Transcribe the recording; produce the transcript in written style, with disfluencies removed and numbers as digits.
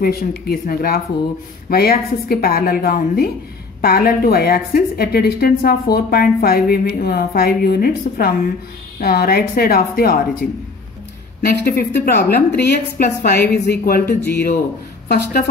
ఈక్వేషన్కి గీసిన graph why యాక్సిస్కి ప్యారలల్గా ఉంది, parallel to y axis at a distance of 4.5 units from right side of the origin. Next fifth problem, 3x plus 5 is equal to 0. First of